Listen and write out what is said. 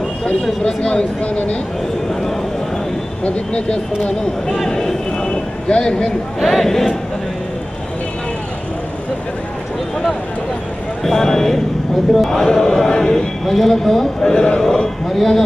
పరిశుభ్రంగా ఉంచుతానని ప్రతిజ్ఞ చేస్తున్నాను. జై హింద్. ప్రజలతో మర్యాద.